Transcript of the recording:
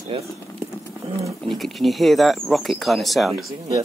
Yes. And can you hear that rocket kind of sound? Yes.